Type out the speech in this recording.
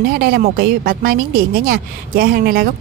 Đây là một cây bạch mai Miến Điện cả nhà. Dạ hàng này là gốc.